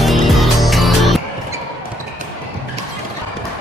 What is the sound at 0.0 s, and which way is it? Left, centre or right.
Music, centre.